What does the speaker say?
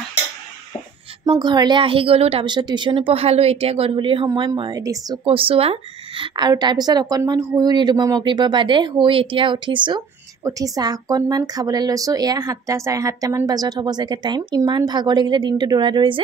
মই ঘৰলৈ আহি গ'লোঁ, তাৰপিছত টিউশ্যনো পঢ়ালোঁ। এতিয়া গধূলিৰ সময়, মই দিছোঁ কচুৱা আৰু তাৰপিছত অকণমান শুইও দিলোঁ মই মগৰিবৰ বাদে। শুই এতিয়া উঠিছোঁ, উঠি চাহ অকণমান খাবলৈ লৈছোঁ। এয়া 7টা 7:30মান বাজত হ'ব চাগে টাইম। ইমান ভাগৰ লাগিলে দিনটো দৌৰা দৌৰি যে।